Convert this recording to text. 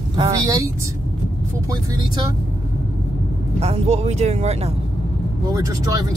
V8, 4.3 litre. And what are we doing right now? Well, we're just driving.